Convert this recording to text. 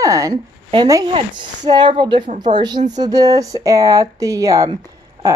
And they had several different versions of this at the